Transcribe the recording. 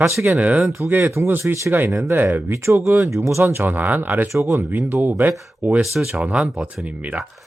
좌측에는 두 개의 둥근 스위치가 있는데 위쪽은 유무선 전환, 아래쪽은 윈도우 맥 OS 전환 버튼입니다.